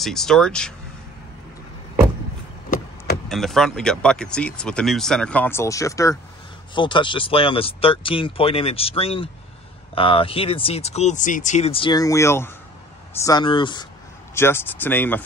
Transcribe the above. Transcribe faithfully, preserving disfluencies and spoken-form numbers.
Seat storage. In the front, we got bucket seats with the new center console shifter, full touch display on this thirteen point eight inch screen, uh, heated seats, cooled seats, heated steering wheel, sunroof, just to name a few.